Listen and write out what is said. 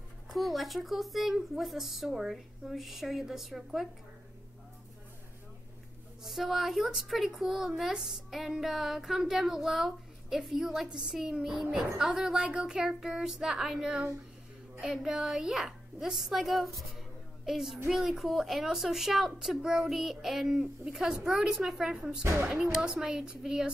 Cool electrical thing with a sword. Let me just show you this real quick. So he looks pretty cool in this, and comment down below if you like to see me make other Lego characters that I know. And yeah, this Lego is really cool. And also shout to Brody, and because Brody's my friend from school and he loves my YouTube videos.